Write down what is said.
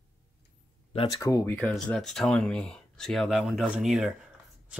That's cool because that's telling me, see how that one doesn't either. So